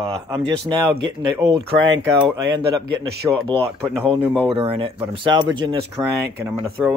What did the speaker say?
I'm just now getting the old crank out. I ended up getting a short block, putting a whole new motor in it, but I'm salvaging this crank and I'm going to throw